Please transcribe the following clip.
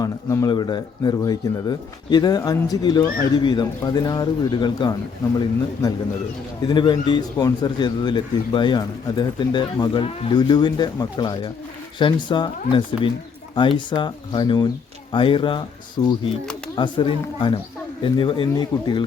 നമ്മളിവിടെ നിർവഹിക്കുന്നത്. ഇത് 5 കിലോ അരി വീതം 16 വീടുകൾക്കാണ് നമ്മൾ ഇന്ന് നൽകുന്നത്. ഇതിനുവേണ്ടി സ്പോൺസർ ചെയ്തത് ലത്തീഫ് ഭായി ആണ്. അദ്ദേഹത്തിന്റെ മകൾ ലുലുവിന്റെ മക്കളായ ഷൻസ നസ്വിൻ, ഐസ ഹനൂൻ, ഐറ സൂഹി, അസറിൻ അനം എന്നീ കുട്ടികൾ.